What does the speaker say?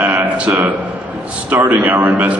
At starting our investment.